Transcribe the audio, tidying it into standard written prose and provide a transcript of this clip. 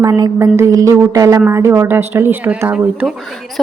ಮನೆಗೆ ಬಂದು ಇಲ್ಲಿ ಊಟ ಎಲ್ಲ ಮಾಡಿ ಹೊರಡೋಷ್ಟರಲ್ಲಿ ಇಷ್ಟೊತ್ತಾಗೋಯಿತು. ಸೊ.